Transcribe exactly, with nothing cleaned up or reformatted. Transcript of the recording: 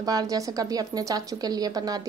बार जैसे कभी अपने चाचू के लिए बना।